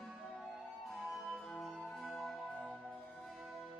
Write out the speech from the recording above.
(no speech)